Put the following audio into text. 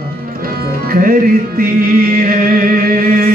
करती है।